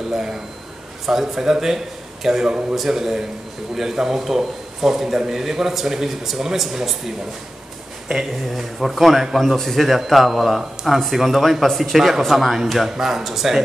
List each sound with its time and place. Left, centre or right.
0.1 s a man's voice: centre
8.1 s a man's voice: centre
8.5 s a man's voice: centre